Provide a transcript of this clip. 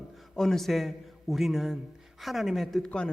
어느새 우리는 하나님의 뜻과는